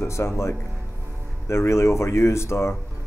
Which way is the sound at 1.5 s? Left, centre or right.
Left.